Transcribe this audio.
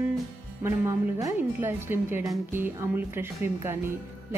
మనం మామూలుగా ఇంట్లో ఐస్ క్రీమ్ చేయడానికి అమూల్ ఫ్రెష్ క్రీమ్ కానీ